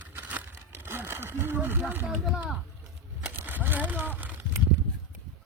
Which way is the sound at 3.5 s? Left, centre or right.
Right.